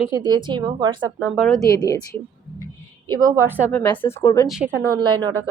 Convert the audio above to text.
লিখে দিয়েছি, imo WhatsApp নাম্বারও দিয়ে দিয়েছি। ইমো হোয়াটসঅ্যাপে মেসেজ করবেন, সেখানে অনলাইন অর্ডার।